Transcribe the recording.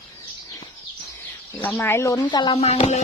ผลไม้ล้นกะละมังเล